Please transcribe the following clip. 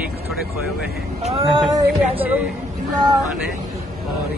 थोड़े खोए हुए हैं, पीछे है और।